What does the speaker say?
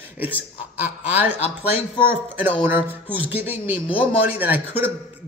I'm playing for an owner who's giving me more money than I could have